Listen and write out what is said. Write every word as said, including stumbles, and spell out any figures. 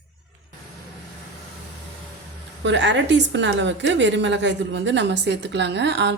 ஒரு அரை டீஸ்பூன் அளவுக்கு வெறும் மிளகாய் தூள் வந்து நம்ம சேர்த்துக்கலாங்க.